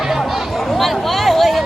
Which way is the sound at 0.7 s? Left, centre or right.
Centre.